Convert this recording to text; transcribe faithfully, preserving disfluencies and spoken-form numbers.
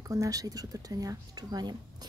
Naszej też otoczenia odczuwaniem.